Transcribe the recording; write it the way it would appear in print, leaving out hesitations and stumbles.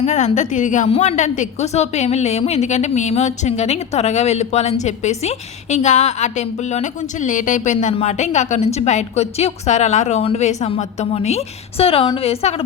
అదంతా తిరిగాము. అంటే అంత ఎక్కువ సోపు ఏమీ లేము, ఎందుకంటే మేమే వచ్చాం కదా, ఇంకా త్వరగా వెళ్ళిపోవాలని చెప్పేసి ఇంకా ఆ టెంపుల్లోనే కొంచెం లేట్ అయిపోయింది అనమాట. ఇంకా అక్కడ నుంచి బయటకు వచ్చి ఒకసారి అలా రౌండ్ వేసాం మొత్తముని. సో రౌండ్ వేసి అక్కడ.